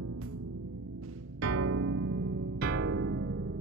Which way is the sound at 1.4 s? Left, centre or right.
Right.